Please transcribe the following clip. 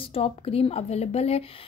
Stop cream available है।